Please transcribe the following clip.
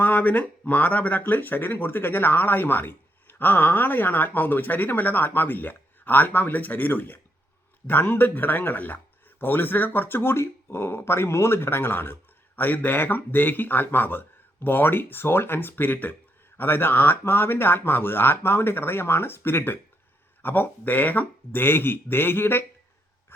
ആത്മാവിന് മാതാപിതാക്കൾ ശരീരം കൊടുത്തു കഴിഞ്ഞാൽ ആളായി മാറി. ആ ആളെയാണ് ആത്മാവെന്ന് പറയുന്നത്. ശരീരമല്ലാതെ ആത്മാവില്ല, ആത്മാവില്ല ശരീരമില്ല. രണ്ട് ഘടകങ്ങളല്ല. പൗലോസ്ലീഹ കുറച്ചുകൂടി പറയും, മൂന്ന് ഘടകങ്ങളാണ്. അതായത് ദേഹം, ദേഹി, ആത്മാവ്, body, soul and spirit. അതായത് ആത്മാവിന്റെ ആത്മാവ്, ആത്മാവിന്റെ ഹൃദയമാണ് സ്പിരിറ്റ്. അപ്പോൾ ദേഹം, ദേഹി, ദേഹിയുടെ